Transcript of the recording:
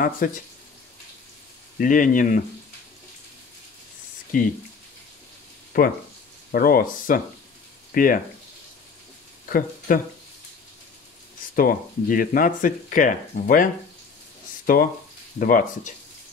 Ленинский проспект 119 КВ 120.